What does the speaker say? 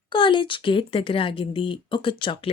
College gate దగ్గర ఆగింది. ఒక చాక్లెట్.